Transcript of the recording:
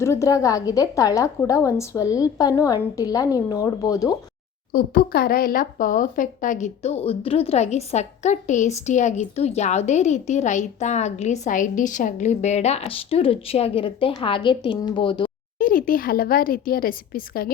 ಉದ್ರುದ್ರಾಗಿದೆ, ತಳ ಕೂಡ ಒಂದು ಸ್ವಲ್ಪನೂ ಅಂಟಿಲ್ಲ, ನೀವು ನೋಡ್ಬೋದು. ಉಪ್ಪು ಖಾರ ಎಲ್ಲ ಪರ್ಫೆಕ್ಟಾಗಿತ್ತು, ಉದ್ರುದ್ರಾಗಿ ಸಖತ್ ಟೇಸ್ಟಿಯಾಗಿತ್ತು. ಯಾವುದೇ ರೀತಿ ರೈತ ಆಗಲಿ ಸೈಡ್ ಡಿಶ್ ಆಗಲಿ ಬೇಡ, ಅಷ್ಟು ರುಚಿಯಾಗಿರುತ್ತೆ, ಹಾಗೆ ತಿನ್ಬೋದು. ಇದೇ ರೀತಿ ಹಲವಾರು ರೀತಿಯ ರೆಸಿಪೀಸ್ಗಾಗಿ.